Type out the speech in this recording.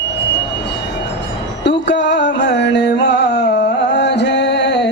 तुका म्हण माझे.